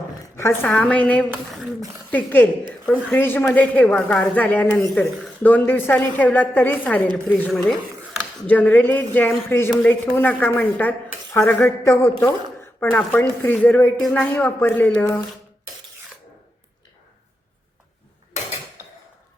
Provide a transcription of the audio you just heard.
हा 6 महिने टिकेल, पण फ्रीजमध्ये ठेवा. गार झाल्यानंतर 2 दिवसांनी ठेवला तरी चालेल फ्रीजमध्ये. जनरली जॅम फ्रीजमध्ये ठेवू नका म्हणतात, फार घट्ट होतो, पण आपण प्रिझर्वेटिव्ह नाही वापरलेलं.